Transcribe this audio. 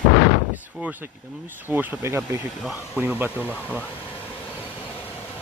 Esforço aqui, estamos no esforço pra pegar peixe aqui, ó. O Curimba bateu lá, ó lá.